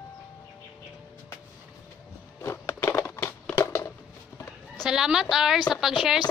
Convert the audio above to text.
Salamat R sa pag-share.